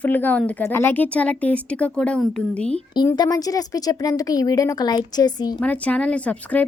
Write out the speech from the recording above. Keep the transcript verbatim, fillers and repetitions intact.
గా ఉంది కదా, అలాగే చాలా టేస్టీగా కూడా ఉంటుంది. ఇంత మంచి రెసిపీ చెప్పినందుకు ఈ వీడియోని ఒక లైక్ చేసి మన ఛానల్ని సబ్స్క్రైబ్.